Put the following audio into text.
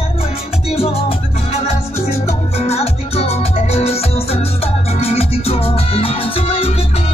Lo íntimo, de tus ganas me siento un fanático. El deseo está en estado crítico. En mi canción hay un.